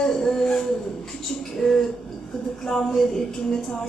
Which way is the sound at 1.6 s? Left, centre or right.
Left.